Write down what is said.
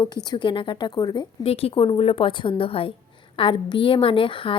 কিছু কেনাকাটা করবে, দেখি কোনগুলো পছন্দ হয়। আর বিয়ে মানে।